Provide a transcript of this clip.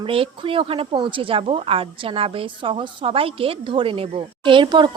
আমরা এক্ষুনি ওখানে পৌঁছে যাব আর জানাবে সহ সবাইকে ধরে নেব। এরপর।